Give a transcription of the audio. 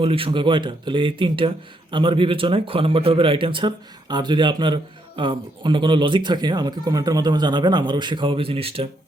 মৌলিক সংখ্যা কয়টা? তাহলে এই তিনটা আমার বিবেচনায় খ নম্বরটা হবে রাইট অ্যান্সার। আর যদি আপনার অন্য কোনো লজিক থাকে, আমাকে কমেন্টের মাধ্যমে জানাবেন, আমারও শেখা হবে জিনিসটা।